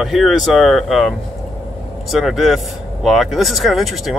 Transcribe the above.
Here is our center diff lock, and this is kind of interesting.